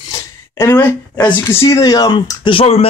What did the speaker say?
Anyway, as you can see, this rubber